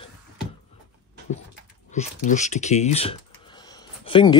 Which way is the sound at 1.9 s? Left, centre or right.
Centre.